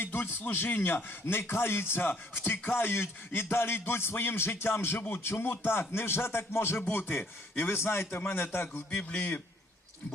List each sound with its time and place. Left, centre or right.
0.0 s speech: left
8.9 s a man's voice: left